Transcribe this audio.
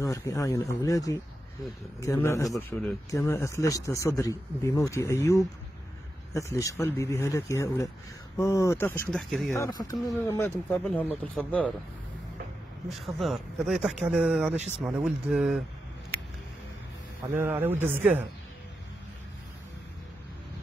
في أعين أولادي كما أثلجت صدري بموت أيوب أثلج قلبي بهلاك هؤلاء. تعرف شكون تحكي هي؟ تعرف كل مات مقابلها ماك الخضار. مش خضار، هذا تحكي على شو اسمه، على ولد الزكاهة.